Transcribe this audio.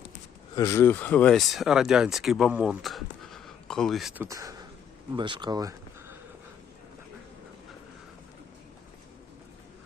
Жив весь радянський бомонд. Колись тут мешкали.